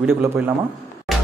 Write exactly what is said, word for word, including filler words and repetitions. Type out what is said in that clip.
வீடியோக்குள்ளே போயிடலாமா?